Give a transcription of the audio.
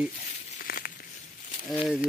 Di.